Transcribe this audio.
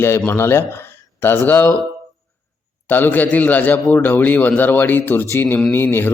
म्हणाल्या. तासगाव तालुक्यातील राजापूर, ढवळी, वंजारवाडी, तुरची, निमणी, नेहरू.